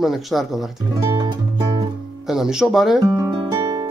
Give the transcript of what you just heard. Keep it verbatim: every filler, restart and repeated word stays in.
Με ανεξάρτητο δάχτυλο. Ένα μισό μπαρέ.